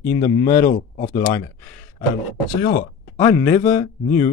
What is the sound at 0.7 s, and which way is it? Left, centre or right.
Speech, left.